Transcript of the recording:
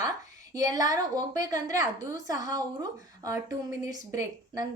ಎಲ್ಲಾರು ಹೋಗ್ಬೇಕಂದ್ರೆ ಅದು ಸಹ ಅವರು 2 ಮಿನಿಟ್ಸ್ ಬ್ರೇಕ್ ನಂಗೆ.